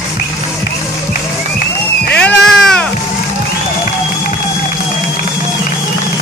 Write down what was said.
Έλα!